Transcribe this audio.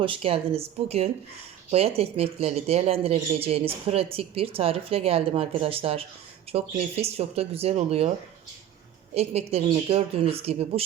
Hoş geldiniz. Bugün bayat ekmekleri değerlendirebileceğiniz pratik bir tarifle geldim arkadaşlar. Çok nefis, çok da güzel oluyor. Ekmeklerimi gördüğünüz gibi bu